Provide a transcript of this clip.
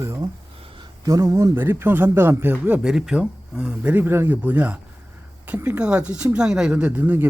요놈은 매립형 300A고요. 매립형. 매립이라는 게 뭐냐? 캠핑카 같이 침상이나 이런 데 넣는 게.